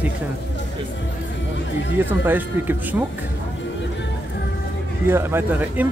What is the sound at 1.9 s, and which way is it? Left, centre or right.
Speech, centre.